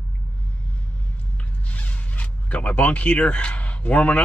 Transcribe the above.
Got my bunk heater warming up.